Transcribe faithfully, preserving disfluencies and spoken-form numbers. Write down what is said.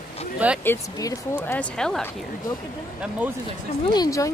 But it's beautiful as hell out here. I'm really enjoying.